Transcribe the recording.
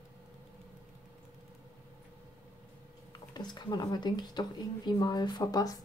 Gut, das kann man aber, denke ich, doch irgendwie mal verbasteln.